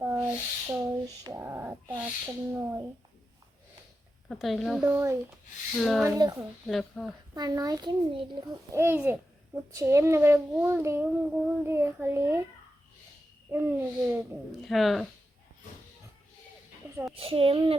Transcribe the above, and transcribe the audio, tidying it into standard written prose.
5, 6, 7, 8, 9। কত হইল? 9। 9। লেখো। লেখো। আর 9 কেমনি লেখো? এই যে বুঝছি, এমনি করে গোল দিই, গোল দিয়ে খালি এমনি করে দিই। হ্যাঁ। সে এমনি।